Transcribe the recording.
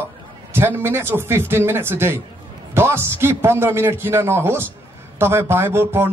10 minutes or 15 minutes a day, 10 कि 15 minute किन नहोस्, तपाईँ बाइबल पढ्नु।